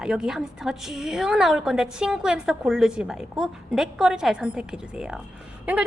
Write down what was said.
여기 햄스터가 쭉 나올 건데 친구 햄스터 고르지 말고 내 거를 잘 선택해 주세요. 연결.